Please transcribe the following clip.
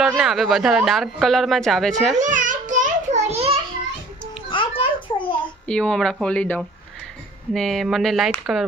Colour ને આવે, વધારે ડાર્ક કલરમાં જ આવે છે. એ હું હમણાં ખોલી દઉં ને મને લાઇટ કલર.